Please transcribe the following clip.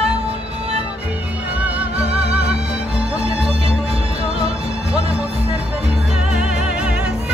Un nuevo día. Yo pienso que tú y yo podemos ser felices.